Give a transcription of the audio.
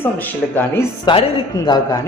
సమస్యలు కానీ, శారీరకంగా కానీ.